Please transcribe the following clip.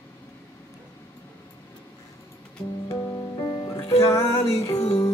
Berkali ku.